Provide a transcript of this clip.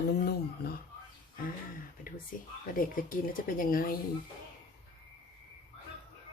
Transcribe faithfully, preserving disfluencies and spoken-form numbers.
นุ่มๆเนาะ อ่าไปดูสิว่าเด็กจะกินแล้วจะเป็นยังไง